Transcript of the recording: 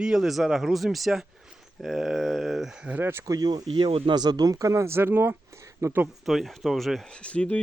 Зараз грузимося гречкою. Є одна задумка на зерно, ну то вже слідує.